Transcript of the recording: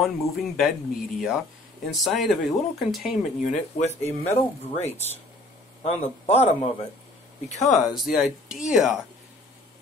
Moving bed media inside of a little containment unit with a metal grate on the bottom of it, because the idea